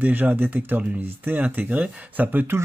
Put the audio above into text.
déjà un détecteur de luminosité intégré. Ça peut toujours